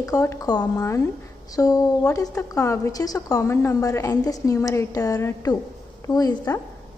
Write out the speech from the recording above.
Take out common. So what is the which is a common number in this numerator? 2. 2 is the